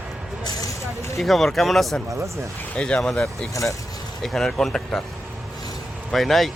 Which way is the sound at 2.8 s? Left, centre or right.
Centre.